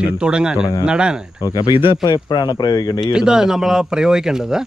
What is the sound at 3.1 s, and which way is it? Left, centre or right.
A man's voice, centre.